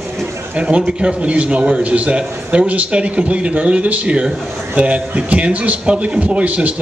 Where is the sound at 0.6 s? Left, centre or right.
Right.